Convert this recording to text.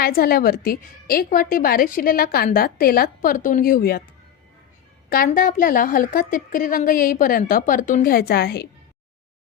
झाल्यावरती एक वाटी बारीक चिरलेला कांदा तेलात परतून घेऊयात. कांदा आपल्याला हलका तपकिरी रंग येईपर्यंत परतून घ्यायचा आहे.